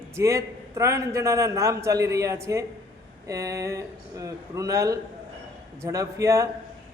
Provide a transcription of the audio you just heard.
જે 3 જણાના નામ ચાલી રહ્યા છે, કૃણાલ ઝડફિયા.